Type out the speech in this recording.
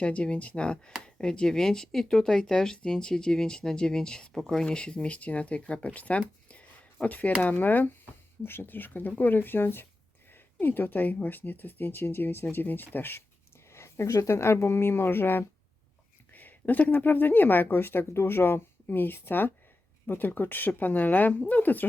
9 na 9 i tutaj też zdjęcie 9 na 9 spokojnie się zmieści na tej klapeczce. Otwieramy. Muszę troszkę do góry wziąć. I tutaj właśnie to zdjęcie 9 na 9 też. Także ten album, mimo że no tak naprawdę nie ma jakoś tak dużo miejsca, bo tylko 3 panele, no to troszkę.